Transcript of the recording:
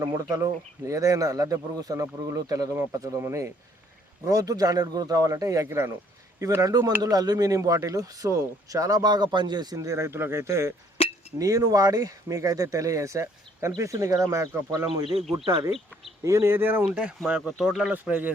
ముడతలు ఏదైనా లద్దె పురుగు, సన్న పురుగులు, తెల్లదోమ, పచ్చదోమని గ్రోత్, జాండెడ్ గ్రోత్ రావాలంటే ఈ అకిరాను. ఇవి రెండు మందులు aluminium bottle. So చాలా బాగా పనిచేసింది రైతులకైతే. నేను వాడి మీకైతే తెలియజేసా. కనిపిస్తుంది కదా మా యొక్క పొలము, ఇది గుట్ట. అది నేను ఏదైనా ఉంటే మా యొక్క తోటలలో స్ప్రే చేసి.